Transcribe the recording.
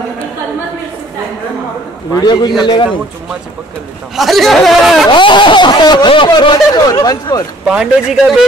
Video कुछ मिलेगा नहीं। चुम्मा चिपक कर लेता हूँ। Once more. Pandey ji का।